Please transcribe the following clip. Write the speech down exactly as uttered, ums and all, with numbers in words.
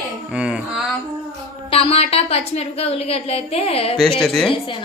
ఉమ్. ఆ, టమాటా, పచ్చిమిరపకాయ, ఉల్లిగడ్డలు అయితే పేస్ట్ అది? చేసాను.